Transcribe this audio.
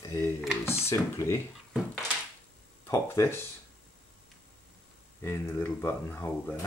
is simply pop this in the little buttonhole there.